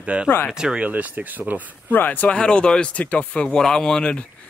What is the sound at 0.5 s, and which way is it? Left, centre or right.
Speech, centre.